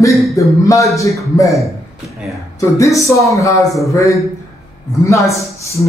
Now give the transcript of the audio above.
Meet the Magic Man. Yeah. So this song has a very nice